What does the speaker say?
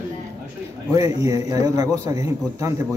Oye, y hay otra cosa que es importante, porque